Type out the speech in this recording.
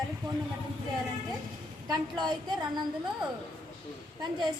Phone number link చేయాలంటే గంటలో అయితే 200 పని చేసి.